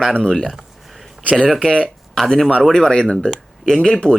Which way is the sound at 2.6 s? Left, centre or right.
Centre.